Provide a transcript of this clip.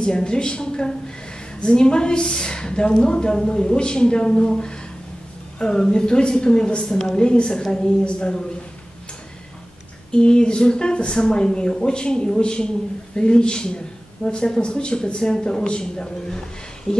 Андрющенко. Занимаюсь давно-давно и очень давно методиками восстановления и сохранения здоровья. И результаты сама имею очень и очень приличные. Во всяком случае, пациенты очень довольны. И